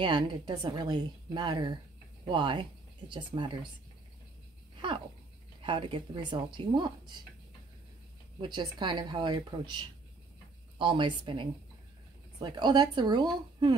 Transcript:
End, it doesn't really matter why, it just matters how to get the result you want, which is kind of how I approach all my spinning. It's like, oh, that's a rule?